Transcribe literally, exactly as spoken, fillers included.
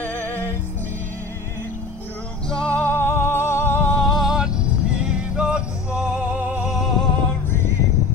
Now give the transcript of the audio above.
Praise be to God, be the glory.